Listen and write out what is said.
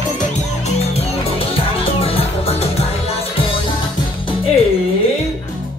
Y...